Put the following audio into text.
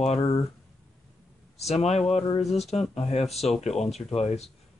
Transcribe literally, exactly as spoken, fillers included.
Water, semi-water resistant. I have soaked it once or twice.